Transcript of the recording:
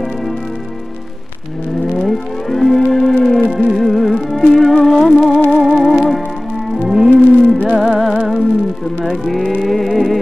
Egy szédült pillanat mindent megér.